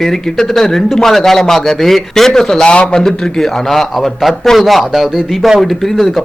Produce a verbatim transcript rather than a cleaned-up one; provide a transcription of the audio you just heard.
பேரு கிட்டத்தட்ட ரெண்டு மாத காலமாகவே பேப்பர்ஸ் எல்லாம் வந்துட்டு இருக்கு. ஆனா அவர் தற்போதுதான், அதாவது தீபா விட்டு பிரிந்ததுக்கு.